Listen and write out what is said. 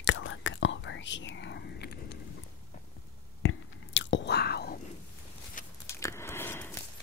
Take a look over here. Wow.